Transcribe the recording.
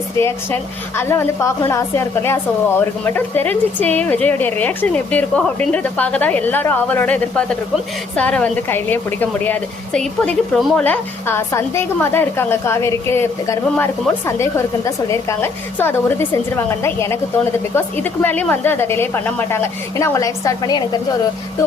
Reaction அதெல்லாம் வந்து பார்க்கணும்னு ஆசையாக இருக்கும் இல்லையா? ஸோ அவருக்கு மட்டும் தெரிஞ்சிச்சு விஜயோடைய ரியாக்ஷன் எப்படி இருக்கும் அப்படின்றத பார்க்க தான் எல்லாரும் ஆவலோட எதிர்பார்த்துட்டு இருக்கும். சாரை வந்து கையிலேயே பிடிக்க முடியாது. ஸோ இப்போதைக்கு ப்ரொமோவில் சந்தேகமாக தான் இருக்காங்க. காவேரிக்கு கர்ப்பமாக இருக்கும்போது சந்தேகம் இருக்குன்னு தான் சொல்லியிருக்காங்க. ஸோ அதை உறுதி செஞ்சிருவாங்கன்னு தான் எனக்கு தோணுது. Because இதுக்கு மேலேயும் வந்து அதை டிலே பண்ண மாட்டாங்க. ஏன்னா அவங்க லைஃப் ஸ்டார்ட் பண்ணி எனக்கு தெரிஞ்ச ஒரு 2